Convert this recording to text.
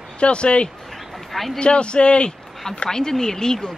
Chelsea! Chelsea! I'm finding the illegal